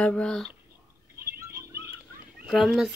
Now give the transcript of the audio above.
Grandma's.